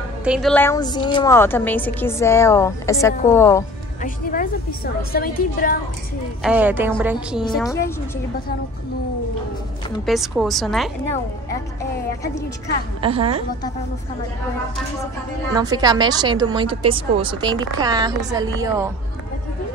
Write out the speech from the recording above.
Tem do leãozinho, ó, também se quiser, ó. Essa cor, ó. A gente tem várias opções. Também tem branco. Se É, tem um branquinho. Isso aqui, gente, ele botar no pescoço, né? Não, é a cadeirinha de carro. Aham. Botar pra não ficar mais correndo aqui, isso aqui. Não ficar mexendo muito o pescoço. Tem de carros ali, ó.